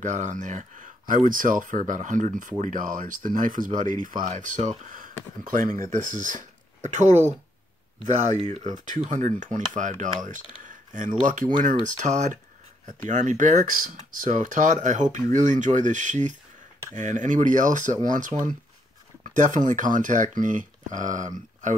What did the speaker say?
Got on there, I would sell for about $140. The knife was about $85, so I'm claiming that this is a total value of $225. And the lucky winner was Todd at the Army Barracks. So Todd, I hope you really enjoy this sheath, and anybody else that wants one, definitely contact me. I